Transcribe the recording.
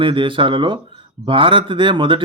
దేశాలలో భారత్దే మొదటి.